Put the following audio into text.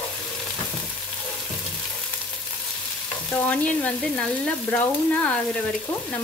so onion வந்து நல்லா ப்ரௌனாக ஆகிற வரைக்கும் நம்ம